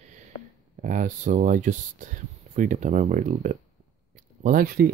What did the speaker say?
So I just freed up the memory a little bit. Well, actually,